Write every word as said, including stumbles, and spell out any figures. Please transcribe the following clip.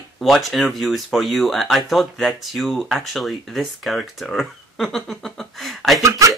Watch interviews for you, I I thought that you actually this character. I think.